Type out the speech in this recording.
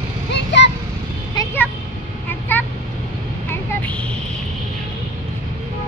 Hands up! Hands up! Hands up! Hands up!